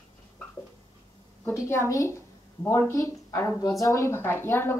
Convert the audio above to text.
গতিকে আমি বৰগীত আৰু ব্ৰজাৱলী ভাষা ইয়াৰ লগত।